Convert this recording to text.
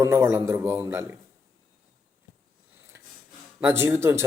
ఉన్న వాళ్ళందరూ బాగుండాలి. నా జీవితం.